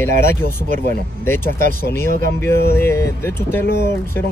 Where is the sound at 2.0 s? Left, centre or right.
Right.